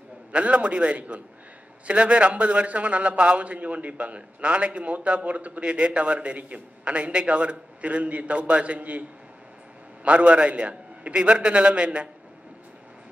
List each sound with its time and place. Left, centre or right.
0.3 s a man's voice: right
10.0 s a man's voice: right